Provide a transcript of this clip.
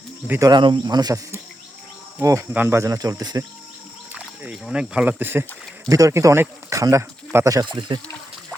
ভিতরে আরো মানুষ আছে। ও গান বাজনা চলতেছে, এই অনেক ভালো লাগতেছে। ভিতরে কিন্তু অনেক ঠান্ডা বাতাস আসতেছে।